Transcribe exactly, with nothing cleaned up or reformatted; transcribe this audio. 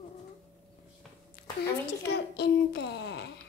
I have to go in there.